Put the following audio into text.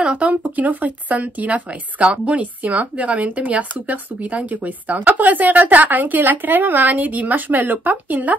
Nota un pochino frizzantina fresca, buonissima, veramente mi ha super stupita anche questa. Ho preso in realtà anche la crema mani di Marshmallow Pumpkin.